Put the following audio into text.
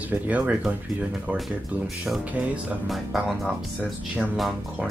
This video, we're going to be doing an orchid bloom showcase of my Phalaenopsis Chienlung